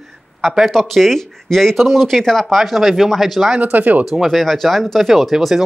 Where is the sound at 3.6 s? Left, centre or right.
Right.